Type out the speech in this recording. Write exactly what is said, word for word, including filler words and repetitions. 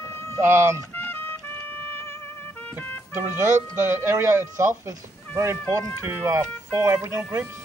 Um, the, the reserve, the area itself is very important to uh, four Aboriginal groups.